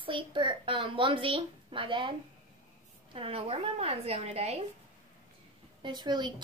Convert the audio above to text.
Sleeper, onesie, my bad. I don't know where my mind's going today. It's really